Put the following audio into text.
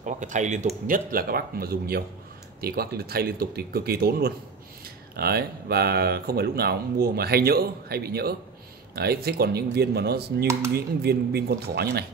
Các bác phải thay liên tục, nhất là các bác mà dùng nhiều thì các bác thay liên tục thì cực kỳ tốn luôn. Đấy, và không phải lúc nào cũng mua mà hay nhỡ, hay bị nhỡ. Đấy, thế còn những viên mà nó như những viên pin con thỏ như này.